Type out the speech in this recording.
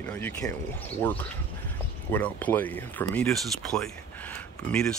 You can't work without play. For me, this is play. For me, this